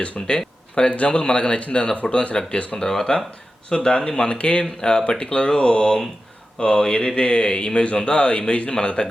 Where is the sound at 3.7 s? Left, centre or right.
Left.